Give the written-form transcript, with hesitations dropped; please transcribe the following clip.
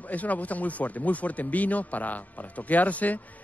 Es una apuesta muy fuerte en vinos para estoquearse.